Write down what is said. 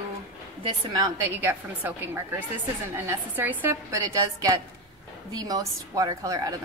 This amount that you get from soaking markers. This isn't a necessary step, but it does get the most watercolor out of the